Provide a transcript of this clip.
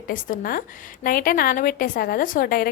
పెట్టేస్తున్నా. నైటే నానబెట్టేసా కదా, so direct.